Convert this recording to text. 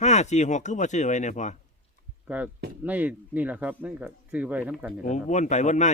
546คือบ่ซื้อไว้เนี่ยพ่อ ก็ในนี่แหละครับนี่ก็ซื้อไว้น้ำกันนี่แหละครับ โอ้วนไปวนมา